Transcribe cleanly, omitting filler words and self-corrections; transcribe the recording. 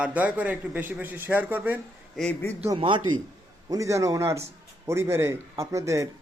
আর দয়া করে একটু বেশি বেশি শেয়ার করবেন। এই বৃদ্ধ মাটি উনি যেন ওনার পরিবারে আপনাদের।